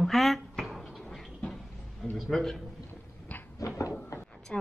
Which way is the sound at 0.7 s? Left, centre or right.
Centre.